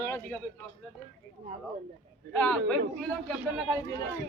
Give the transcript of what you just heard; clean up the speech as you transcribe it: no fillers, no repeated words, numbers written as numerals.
હા ભાઈ, મોકલી દો કેપ્ટન ને ખાલી બે જણા.